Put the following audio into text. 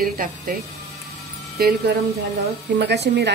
तेल टाकते. तेल गरम झालं की मगाशी मी.